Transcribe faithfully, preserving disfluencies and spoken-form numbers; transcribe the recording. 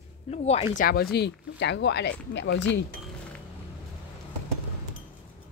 Lúc gọi thì chả bảo gì, lúc chả gọi lại mẹ bảo gì.